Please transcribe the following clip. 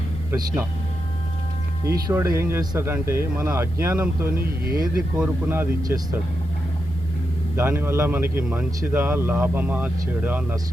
ప్రశ్న. ఈశ్వరుడు ఏం చేస్తాడంటే మన అజ్ఞానంతో ఏది కోరుకున్నా అది ఇచ్చేస్తాడు. దానివల్ల మనకి మంచిదా, లాభమా, చెడా, నష్టం.